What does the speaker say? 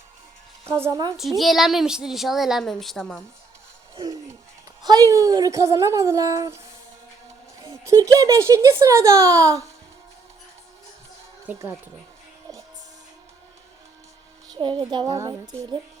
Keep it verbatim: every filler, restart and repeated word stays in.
Kazanan kim? Türkiye elenmemiştir inşallah, elenmemiş, tamam. Hayır, kazanamadılar. Türkiye beşinci sırada. Tekrar turu. Şöyle devam, Devam et diyelim.